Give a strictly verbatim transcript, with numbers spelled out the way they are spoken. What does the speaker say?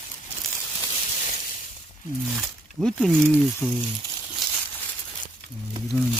음, 어떤 이유에서 어, 이러는지.